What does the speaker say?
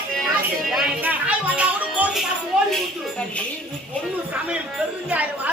நாய் வந்தா கூட கோந்து பார்த்து ஓடி விட்டுரு. பொண்ணு சமையல் பெருங்காயம்.